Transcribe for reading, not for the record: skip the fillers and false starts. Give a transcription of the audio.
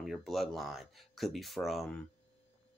your bloodline, could be from